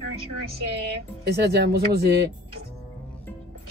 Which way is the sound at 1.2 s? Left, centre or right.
Right.